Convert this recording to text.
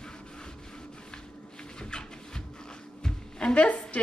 And this